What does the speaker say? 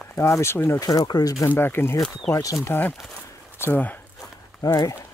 Obviously, no trail crew's been back in here for quite some time. So, all right.